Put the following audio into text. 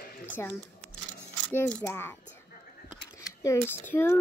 So there's that. There's two.